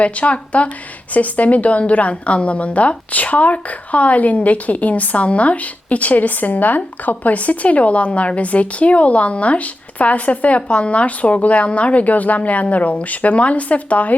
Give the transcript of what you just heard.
Ve çark da sistemi döndüren anlamında. Çark halindeki insanlar içerisinden kapasiteli olanlar ve zeki olanlar, felsefe yapanlar, sorgulayanlar ve gözlemleyenler olmuş. Ve maalesef dahi